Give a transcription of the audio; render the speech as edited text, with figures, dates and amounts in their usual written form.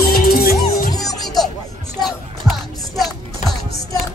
Here we go. Step, clap, step, clap, step.